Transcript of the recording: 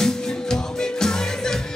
You can call me crazy.